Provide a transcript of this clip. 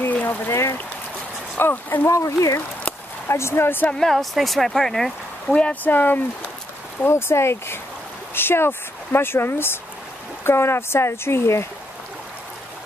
Over there. Oh, and while we're here, I just noticed something else, thanks to my partner. We have some, what looks like shelf mushrooms growing off the side of the tree here.